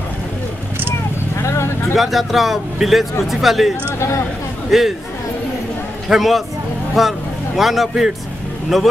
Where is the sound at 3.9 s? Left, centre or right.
Left.